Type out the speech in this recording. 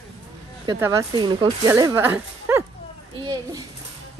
Porque eu tava assim, não conseguia levar. E ele?